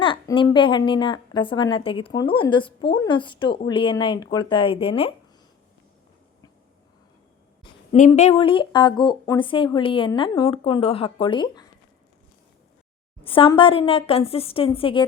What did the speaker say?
ನಿಂಬೆ ಹಣ್ಣಿನ ರಸವನ್ನು ತೆಗೆದುಕೊಂಡು ಒಂದು ಸ್ಪೂನಷ್ಟು ಹುಳಿಯನ್ನು ಇಟ್ಕೊಳ್ತಾ ಇದ್ದೇನೆ. ನಿಂಬೆ ಹುಳಿ ಹಾಗೂ ಹುಣಸೆ ಹುಳಿಯನ್ನು ನೋಡಿಕೊಂಡು ಹಾಕ್ಕೊಳ್ಳಿ. ಸಾಂಬಾರಿನ ಕನ್ಸಿಸ್ಟೆನ್ಸಿಗೆ.